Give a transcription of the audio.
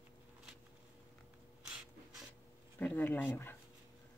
Perder la hebra.